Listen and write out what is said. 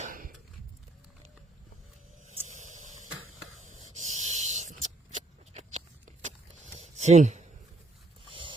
Sini.